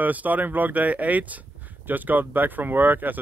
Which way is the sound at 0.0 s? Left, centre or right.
Right.